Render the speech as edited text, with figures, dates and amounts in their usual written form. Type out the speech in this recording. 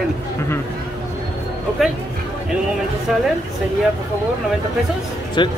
Ok, en un momento salen, sería por favor 90 pesos. Sí.